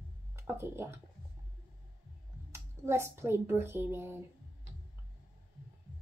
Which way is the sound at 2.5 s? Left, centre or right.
Centre.